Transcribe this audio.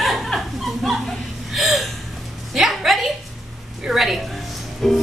Yeah, ready? We're ready.